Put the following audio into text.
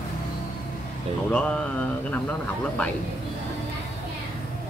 Thì Hồi đó cái năm đó nó học lớp 7.